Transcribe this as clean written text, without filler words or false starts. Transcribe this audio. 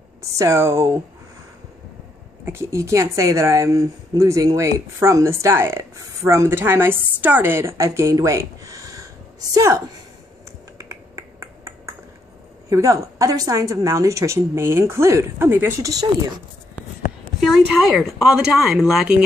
So you can't say that I'm losing weight from this diet. From the time I started, I've gained weight. So here we go. Other signs of malnutrition may include, oh, maybe I should just show you. Feeling tired all the time and lacking